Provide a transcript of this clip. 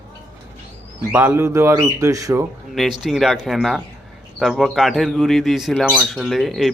বালু দেওয়ার উদ্দেশ্য নেস্টিং রাখে না। তারপর কাঠের গুঁড়ি দিয়েছিলাম আসলে এই।